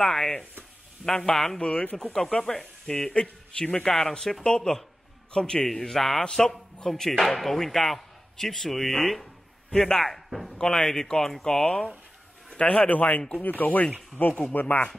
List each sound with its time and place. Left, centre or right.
0.0 s speech: centre
1.6 s speech: left
4.1 s speech: centre
6.2 s speech: centre
10.6 s speech: centre
11.6 s speech: left
12.5 s a man's voice: left
14.2 s speech: left